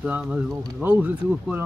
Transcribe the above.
מה זה ברוך הוא? ברוך זה צירוף כל.